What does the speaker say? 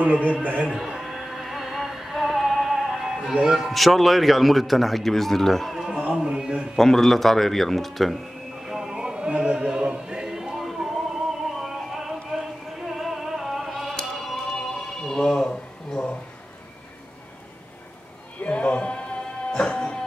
كله بيبقى هنا. ان شاء الله يرجع المولد تاني يا حاج بإذن الله. بأمر الله. بأمر الله تعالى يرجع المولد تاني. مدد يا رب. الله الله الله.